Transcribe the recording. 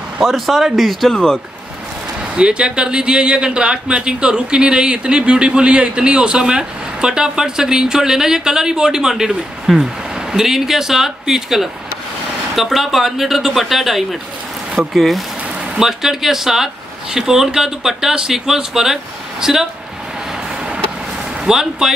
और सारा digital work. ये चेक कर लीजिए, ये कंट्रास्ट मैचिंग तो रुक ही नहीं रही, इतनी ब्यूटीफुल है, इतनी औसम है। फटाफट स्क्रीनशॉट लेना, ये कलर ही बहुत डिमांडेड में। ग्रीन के साथ पीच कलर, कपड़ा 5 मीटर, दुपट्टा 2.5 metre. Okay. Mustard के साथ शिफॉन का दुपट्टा, सीक्वेंस फर्क, सिर्फ 15।